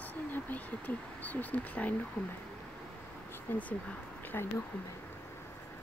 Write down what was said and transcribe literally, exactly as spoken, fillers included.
Sehen aber hier die süßen kleinen Hummeln. Ich nenne sie mal kleine Hummeln.